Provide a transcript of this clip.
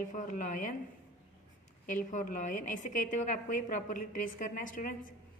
L for lion, L for lion. ऐसे कहते वक्त आपको ये प्रॉपरली ट्रेस करना है स्टूडेंट्स।